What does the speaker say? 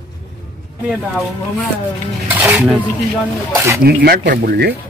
Mic पर बोलिए।